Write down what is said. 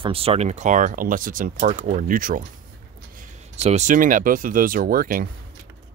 From starting the car unless it's in park or neutral. So assuming that both of those are working,